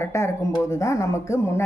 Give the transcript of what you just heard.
கரெக்டாக இருக்கும்போது தான் நமக்கு முன்னாடி.